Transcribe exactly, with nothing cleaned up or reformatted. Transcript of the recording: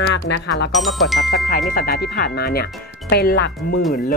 ากๆนะคะ แล้วก็มากด subscribe ในสัปดาห์ที่ผ่านมาเนี่ยเป็นหลักหมื่นเลย